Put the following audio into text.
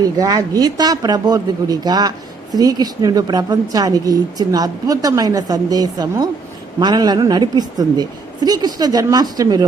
గీతా ప్రబోధకుడిగా శ్రీకృష్ణుడు ప్రపంచానికి ఇచ్చిన అద్భుతమైన సందేశము మనలను నడిపిస్తుంది. శ్రీకృష్ణ జన్మాష్టమి.